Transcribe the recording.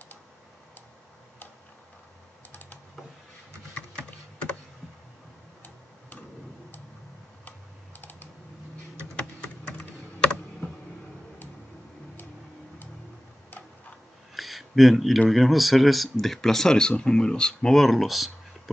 Bien, y lo que queremos hacer es desplazar esos números, moverlos.